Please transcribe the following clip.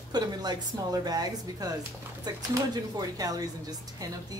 Put them in like smaller bags because it's like 240 calories in just 10 of these.